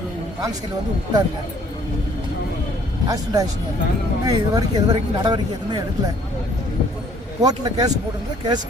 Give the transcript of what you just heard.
Wrong சைடில் வந்து விட்டாருங்க. Accident ஆயிடுச்சுங்க. இன்னும் இது வரைக்கும் நடவடிக்கை எதுவுமே எடுக்கல. கோர்ட்டில் கேஸ் போட்டிருந்தா கேஸ்.